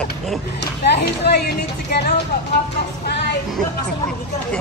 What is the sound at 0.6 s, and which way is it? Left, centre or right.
Speech, left.